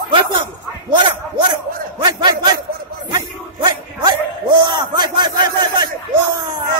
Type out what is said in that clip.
Vai, Pablo! Bora, bora! Vai, vai, vai! Vai, vai, vai! Boa! Vai, vai, vai, vai, vai! Boa!